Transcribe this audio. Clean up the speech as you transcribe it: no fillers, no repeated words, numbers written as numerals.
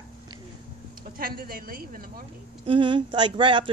What time do they leave in the morning? Mm-hmm. Like right after.